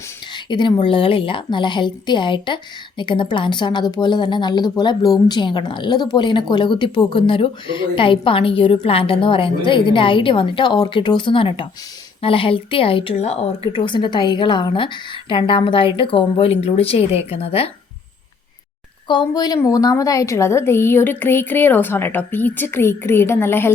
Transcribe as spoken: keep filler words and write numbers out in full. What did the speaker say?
ഇതിന് മുള്ളുകളില്ല. നല്ല ഹെൽത്തി ആയിട്ട് നിൽക്കുന്ന പ്ലാന്റ്സ് ആണ്. അതുപോലെ തന്നെ നല്ലതുപോലെ ബ്ലൂം ചെയ്യാൻ കഴിയും. നല്ലതുപോലെ ഇങ്ങനെ കൊലകുത്തി പൂക്കുന്നൊരു ടൈപ്പാണ് ഈ ഒരു പ്ലാന്റ് എന്ന് പറയുന്നത്. ഇതിന്റെ I D വന്നിട്ട് ഓർക്കിഡ് റോസ് എന്നാണ് കേട്ടോ. നല്ല ഹെൽത്തി ആയിട്ടുള്ള ഓർക്കിഡ് റോസിന്റെ തൈകളാണ് രണ്ടാമതായിട്ട് കോംബോയിൽ ഇൻക്ലൂഡ് ചെയ്തേക്കുന്നത്. കോംബോയിൽ മൂന്നാമതായിട്ടുള്ളത് ഈ ഒരു ക്രീ ക്രീ റോസാണ് കേട്ടോ. പീച്ച് ക്രീ ക്രീയുടെ നല്ല ഹെൽത്തി.